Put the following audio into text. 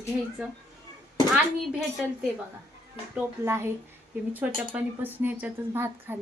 घ्यायचं आणि भेटल ते बघा. हे टोपलं आहे, हे मी छोट्यापणीपासून ह्याच्यातच भात खाल्ला.